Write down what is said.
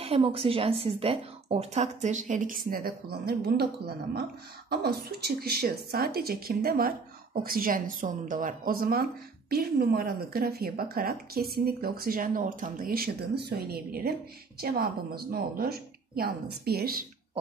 Hem oksijensizde ortaktır. Her ikisinde de kullanılır. Bunu da kullanamam. Ama su çıkışı sadece kimde var? Oksijenli solunumda var. O zaman 1 numaralı grafiğe bakarak kesinlikle oksijenli ortamda yaşadığını söyleyebilirim. Cevabımız ne olur? Yalnız 1.